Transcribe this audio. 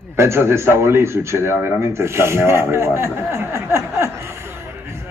Pensa se stavo lì succedeva veramente il carnevale, guarda.